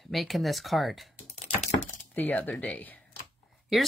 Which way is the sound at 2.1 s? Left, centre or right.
Left.